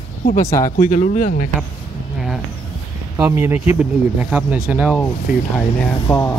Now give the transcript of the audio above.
พูดภาษาคุยกันรู้เรื่องนะครับนะฮะ ก็มีในคลิปอื่นๆนะครับใน Channel ฟิลไทยเนี่ยก็